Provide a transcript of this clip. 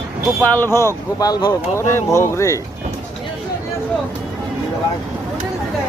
গোপাল ভোগ, গোপাল ভোগ, ওরে ভোগ রে।